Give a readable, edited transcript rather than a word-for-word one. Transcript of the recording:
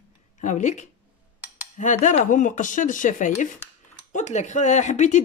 هاوليك هذا راهو مقشر الشفايف. قلت لك حبيتي.